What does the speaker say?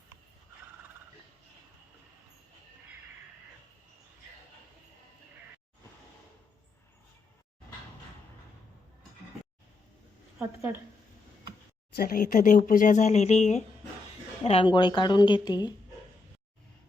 हात काढ. चला, इथं देवपूजा झालेली आहे. रांगोळी काढून घेते.